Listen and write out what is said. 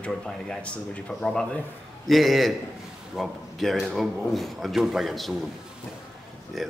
Enjoyed playing against. Would you put Rob up there? Yeah. Rob, Gary, I enjoyed playing against all of them. Yeah,